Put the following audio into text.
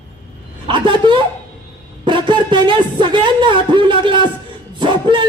आता तू प्रखरतेने सगळ्यांना आठवू लागलास. झोपलेल्या.